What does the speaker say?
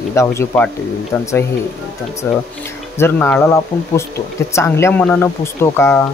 दाहोजी पाटील, त्यांचं हे, त्यांचं जर नारळाला आपण पुजतो ते चांगल्या मनानं पुजतो का?